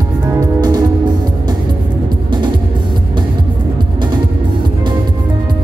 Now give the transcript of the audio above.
(no speech)